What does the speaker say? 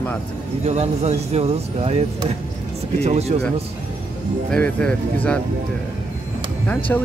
Artık. Videolarınızdan izliyoruz. Gayet sıkı İyi, çalışıyorsunuz. Güzel. Evet, güzel. Yani.